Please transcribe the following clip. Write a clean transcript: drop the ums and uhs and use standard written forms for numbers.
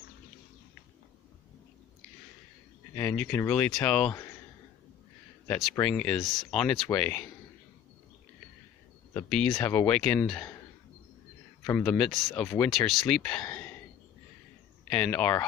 And you can really tell that spring is on its way. The bees have awakened from the midst of winter sleep and are